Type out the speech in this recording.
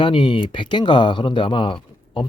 제한이 100개인가 그런데 아마.